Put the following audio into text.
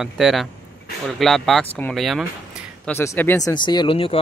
Guantera o el glove box, como le llaman. Entonces es bien sencillo, lo único que